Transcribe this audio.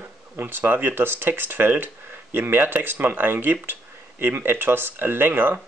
Und zwar wird das Textfeld, je mehr Text man eingibt, eben etwas länger.